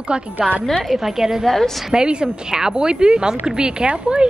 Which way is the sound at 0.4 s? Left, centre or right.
Right.